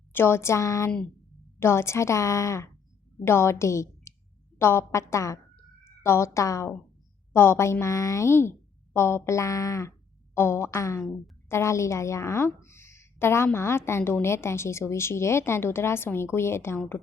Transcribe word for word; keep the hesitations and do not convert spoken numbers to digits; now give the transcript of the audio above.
จอจาน ดอชดา ดอเด็ก ตอปะตัก ตอเต่า บอใบไม้ ปอปลา ออ่าง တရလေးလာရအောင်။တရမှာတန်တိုနဲ့တန်ရှည်ဆိုပြီးရှိတယ်။တန်တိုတရဆိုရင်ကိုယ့်ရဲ့အတန်ကို